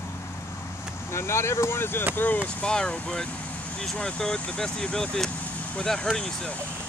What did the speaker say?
Now, not everyone is going to throw a spiral, but you just want to throw it to the best of your ability without hurting yourself.